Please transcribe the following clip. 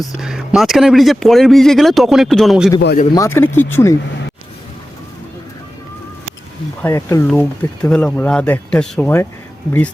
মাঝখানে ব্রিজের পরের ব্রিজে গেলে তখন একটু জনবসতি পাওয়া যাবে, মাঝখানে কিচ্ছু নেই। ভাই একটা লোক দেখতে পেলাম রাত 1টার সময় ব্রিজ।